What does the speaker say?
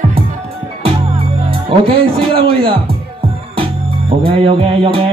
Ok, sigue la movida. Ok.